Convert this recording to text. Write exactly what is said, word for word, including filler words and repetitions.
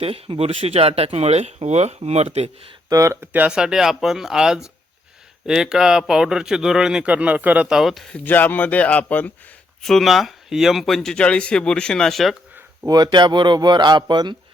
बुरशीच्या अटॅकमुळे व मरते. तर त्यासाठी आपण आज एका पावडरची धुरळणी करणं करत आहोत, ज्यामध्ये आपण चुना एम पंचेचाळीस हे बुरशीनाशक व त्याबरोबर आपण.